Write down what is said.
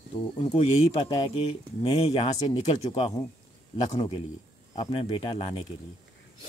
तो उनको यही पता है कि मैं यहाँ से निकल चुका हूँ लखनऊ के लिए, अपना बेटा लाने के लिए।